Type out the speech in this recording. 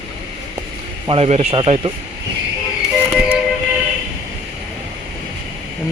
ಮಳೆ ಬೇರೆ ಸ್ಟಾರ್ಟ್ ಆಯಿತು.